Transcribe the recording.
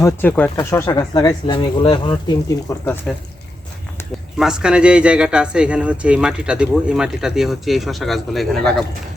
হচ্ছে কয়েকটা শশা গাছ লাগাইছিলাম, এগুলো এখনো টিম টিম করতেছে। মাঝখানে যে এই জায়গাটা আছে এখানে হচ্ছে এই মাটিটা দিব, এই মাটিটা দিয়ে হচ্ছে এই শশা গাছগুলো এখানে লাগাবো।